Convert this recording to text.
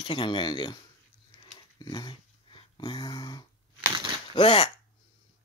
You think I'm gonna do? Nothing. Well. Ah!